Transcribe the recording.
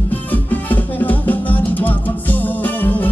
ไปหาคนมาดีกว่าคนโส